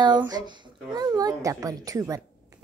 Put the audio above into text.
I like that bunny too, but.